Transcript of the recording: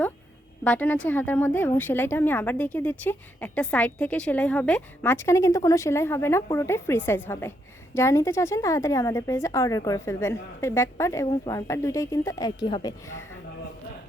Button আছে হাতার মধ্যে এবং সেলাইটা আমি আবার দেখিয়ে দিচ্ছি। একটা সাইড থেকে সেলাই হবে, মাঝখানে কিন্তু কোনো সেলাই হবে না, পুরোটাই ফ্রি সাইজ হবে। যারা নিতে চাচ্ছেন তাড়াতাড়ি আমাদের পেজে অর্ডার করে ফেলবেন। ব্যাক পার্ট এবং ফ্রন্ট পার্ট দুইটাই কিন্তু একই হবে।